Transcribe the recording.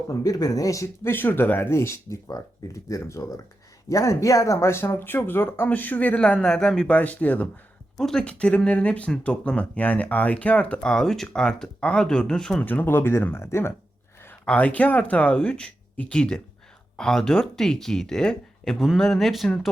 Birbirine eşit ve şurada verdiği eşitlik var bildiklerimiz olarak. Yani bir yerden başlamak çok zor ama şu verilenlerden bir başlayalım. Buradaki terimlerin hepsinin toplamı, yani A2 artı A3 artı A4'ün sonucunu bulabilirim ben, değil mi? A2 artı A3 2 idi. A4 de 2 idi. Bunların hepsinin